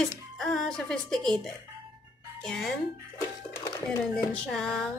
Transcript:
Sophisticated. Yan. Meron din siyang